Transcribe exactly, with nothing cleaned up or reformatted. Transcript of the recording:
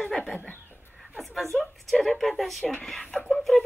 Repede. Ați văzut ce repede și acum trebuie.